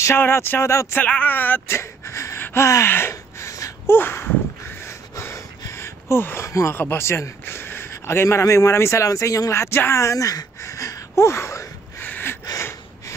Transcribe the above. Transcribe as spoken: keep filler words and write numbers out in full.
Shout out, shout out sa lahat! Ah. Uh. Uh, mga kabos yan. Again, maraming maraming salamat sa inyong lahat dyan. Uh.